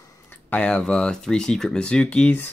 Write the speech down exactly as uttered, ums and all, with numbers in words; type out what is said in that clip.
I have uh, three Secret Mizukis.